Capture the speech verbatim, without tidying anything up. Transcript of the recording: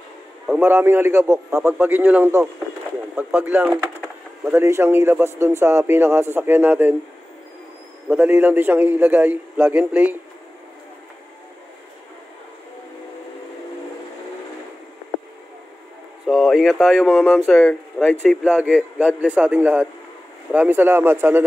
Pag maraming alikabok, papagpagin nyo lang to. Yan, pagpag lang. Madali siyang ilabas dun sa pinakasasakyan natin. Madali lang din siyang ilagay. Plug and play. So, ingat tayo mga ma'am sir. Ride safe lagi. God bless sa ating lahat. Maraming salamat. Sana